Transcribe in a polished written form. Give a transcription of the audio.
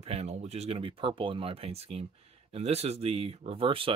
Panel, which is going to be purple in my paint scheme. And this is the reverse side.